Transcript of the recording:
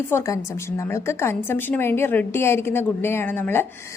For consumption. നമ്മൾക്ക് കൺസംഷന് വേണ്ടി ready ആയിരിക്കുന്ന ഗുഡിനെയാണ് നമ്മൾ